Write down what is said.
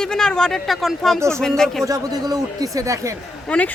দিবেন আর অর্ডারটা কনফার্ম করবেন। কত সুন্দর দেখেন প্রজাপতিগুলো উঠতেছে দেখেন। অনেক।